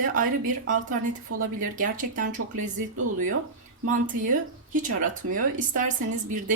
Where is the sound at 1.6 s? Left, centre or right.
Right.